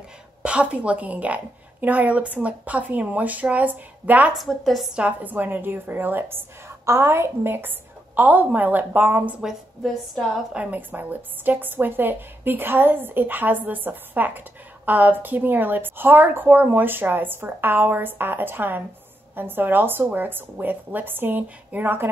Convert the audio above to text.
Puffy looking again. You know how your lips can look puffy and moisturized? That's what this stuff is going to do for your lips. I mix all of my lip balms with this stuff. I mix my lipsticks with it because it has this effect of keeping your lips hardcore moisturized for hours at a time. And so it also works with lip stain. You're not going to